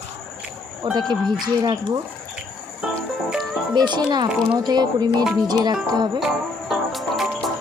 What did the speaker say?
ওটাকে ভিজিয়ে রাখবো, বেশি না, 15 থেকে 20 মিনিট ভিজিয়ে রাখতে হবে।